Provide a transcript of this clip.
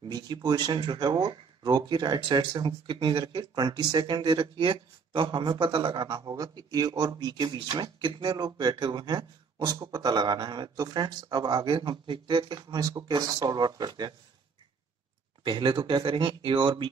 B की position जो है वो रो की राइट साइड से हमको कितनी दे रखी है, 20 सेकेंड दे रखी है। तो हमें पता लगाना होगा कि ए और बी के बीच में कितने लोग बैठे हुए हैं, उसको पता लगाना है हमें। तो फ्रेंड्स अब आगे हम देखते हैं कि हम इसको कैसे सॉल्व आउट करते हैं। पहले तो क्या करेंगे, ए और बी।